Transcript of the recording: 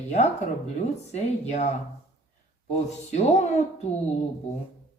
Як роблю це я по всьому тулубу.